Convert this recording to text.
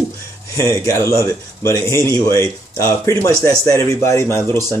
Gotta love it. But anyway, pretty much that's that, everybody. My little Sunday.